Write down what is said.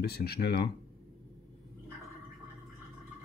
Bisschen schneller.